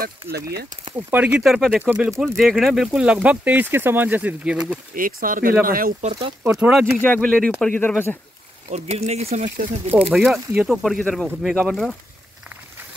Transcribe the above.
लगी है। ऊपर की तरफ देखो, बिल्कुल देख रहे हैं, बिल्कुल लगभग 23 के समान जैसी दिखी है, बिल्कुल एक सार गन्ना है ऊपर तक, और थोड़ा जिग जैग भी ले रही ऊपर की तरफ से, और गिरने की समस्या से। ओ भैया ये तो ऊपर की तरफ खुद में का बन रहा।